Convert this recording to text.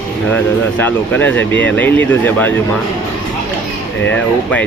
હવે તો ચાલુ કરે છે, બે લઈ લીધું છે બાજુમાં. એ ઉપાય.